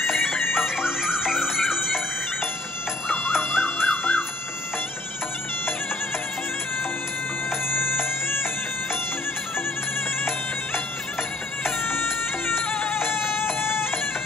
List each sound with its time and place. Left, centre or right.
0.0 s music: centre
3.1 s emergency vehicle: centre
7.6 s music: left
11.8 s music: left
12.6 s music: left
12.9 s music: left